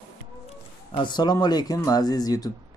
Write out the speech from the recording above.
Assalomu alaykum, aziz YouTube.